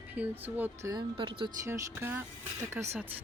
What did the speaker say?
5 zł, bardzo ciężka, taka zacna.